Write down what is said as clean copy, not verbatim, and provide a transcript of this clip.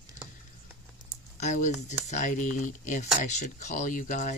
I was deciding if I should call you guys.